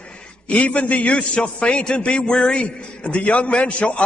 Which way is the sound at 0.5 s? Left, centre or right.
Left.